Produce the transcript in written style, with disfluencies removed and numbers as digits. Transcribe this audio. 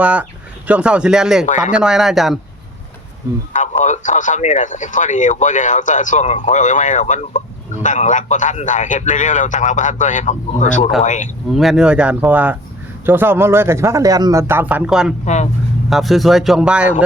ว่าช่วงเช้าสิแล่นเลขฝันจักหน่อยนะอาจารย์ ครับ เอาซ้ำนี่แหละ พอดีบ่อยากเอาแต่ช่วงหวยออกใหม่ๆหรอก มันตั้งหลักบ่ทัน ถ้าเฮ็ดเร็วๆแล้วตั้งหลักบ่ทันตัวเฮ็ดสูตรหวย แม่นอยู่อาจารย์ เพราะว่าช่วงเช้าหมอรวยก็สิพากันแล่นตามฝันก่อน ค่ะ ครับ สวยๆ ช่วงบ่าย